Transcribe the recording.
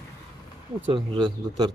Ну, це вже дотерто.